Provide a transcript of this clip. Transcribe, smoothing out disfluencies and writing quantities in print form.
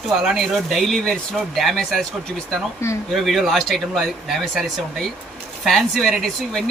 అలానే ఈరోజు daily wears లో డ్యామేజ్ శారీస్ కూడా చూపిస్తాను. ఈరోజు video last item లో డ్యామేజ్ శారీస్ ఉంటాయి. ఫ్యాన్సీ వెరైటీస్ ఇవన్నీ.